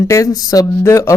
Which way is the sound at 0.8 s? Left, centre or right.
Left.